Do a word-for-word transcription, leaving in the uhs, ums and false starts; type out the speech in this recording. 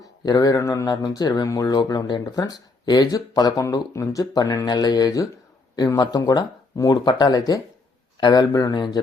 ఇరవై రెండున్నర నుంచి ఇరవై మూడు లోపల ఉంటాయండి ఫ్రెండ్స్. ఏజ్ పదకొండు నుంచి పన్నెండు నెలల ఏజ్. ఇవి మొత్తం కూడా మూడు పట్టాలు అయితే అవైలబుల్ ఉన్నాయని చెప్పి.